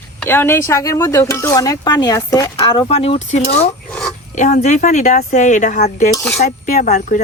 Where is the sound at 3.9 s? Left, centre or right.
Centre.